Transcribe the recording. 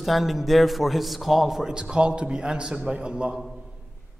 Standing there for his call, for its call to be answered by Allah.